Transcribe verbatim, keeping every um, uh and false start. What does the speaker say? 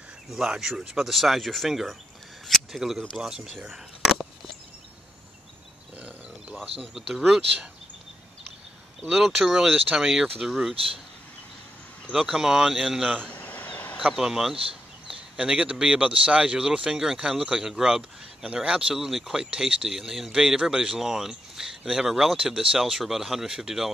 Large roots, about the size of your finger. Take a look at the blossoms here. Uh, the blossoms, but the roots, a little too early this time of year for the roots. But they'll come on in a couple of months, and they get to be about the size of your little finger and kind of look like a grub, and they're absolutely quite tasty, and they invade everybody's lawn, and they have a relative that sells for about a hundred fifty dollars.